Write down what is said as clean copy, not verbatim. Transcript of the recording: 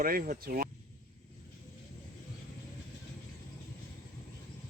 পরেই হচ্ছে।